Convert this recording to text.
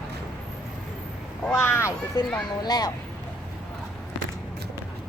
ว้ายไปขึ้นตรงนู้นแล้ว